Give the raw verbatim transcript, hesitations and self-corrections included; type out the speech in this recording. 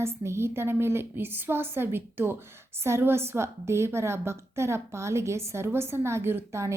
ಸ್ನೇಹಿತನ ಮೇಲೆ ವಿಶ್ವಾಸವಿತ್ತು. ಸರ್ವಸ್ವ ದೇವರ ಭಕ್ತರ ಪಾಲಿಗೆ ಸರ್ವಸ್ವನಾಗಿರುತ್ತಾನೆ.